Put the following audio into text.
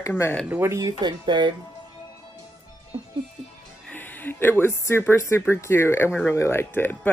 Recommend. What do you think, babe? It was super, super cute and we really liked it. But